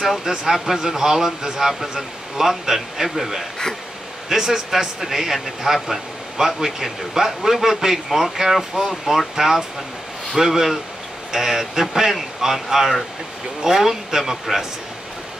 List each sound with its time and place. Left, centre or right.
0.2 s speech: right